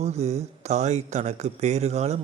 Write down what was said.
தாய் தனக்கு பேறுகாலம்.